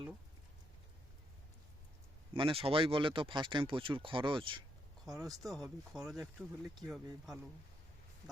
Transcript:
মানে সবাই বলে তো ফার্স্ট টাইম প্রচুর খরচ। খরচ তো হবে, খরচ একটু হলে কী হবে, ভালো।